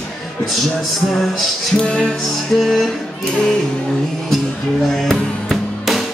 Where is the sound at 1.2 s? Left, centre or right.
Centre.